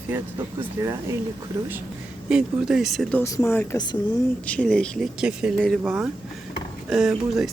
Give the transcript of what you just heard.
Fiyatı 9 lira 50 kuruş. Evet, burada ise Dost markasının çilekli kefirleri var. Burada.